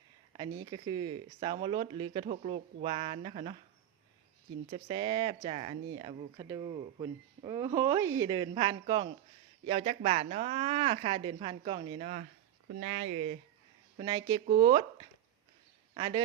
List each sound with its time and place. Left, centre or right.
0.6 s a man's voice: centre
4.7 s a man's voice: centre
16.0 s a man's voice: centre